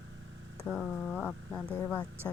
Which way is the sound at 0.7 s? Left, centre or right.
Centre.